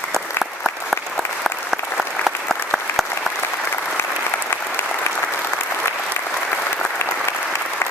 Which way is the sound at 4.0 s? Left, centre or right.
Left.